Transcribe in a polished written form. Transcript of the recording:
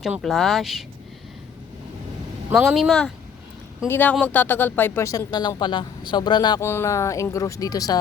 Yung flash. Mga mima, hindi na ako magtatagal, 5% na lang pala. Sobra na akong na-engross dito sa